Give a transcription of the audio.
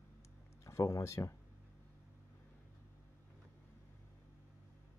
Formation.